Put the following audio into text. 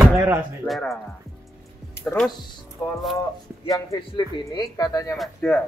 Selera sih. Selera. Terus kalau yang facelift ini katanya Mazda.